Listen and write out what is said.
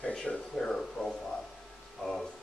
Picture, clearer profile of